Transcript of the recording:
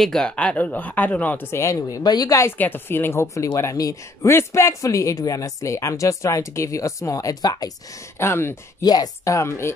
Bigger. I don't know how to say anyway, but you guys get the feeling, hopefully, what I mean. Respectfully, Adriana Slay, I'm just trying to give you a small advice. Yes.